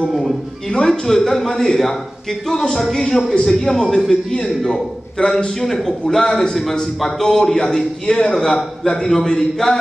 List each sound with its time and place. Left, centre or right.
0.2 s a man's voice: centre